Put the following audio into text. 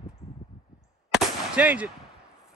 Change it.